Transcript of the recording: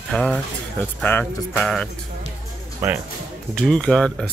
Packed, it's packed, it's packed. Man, do got a